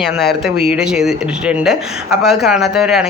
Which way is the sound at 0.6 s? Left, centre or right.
Centre.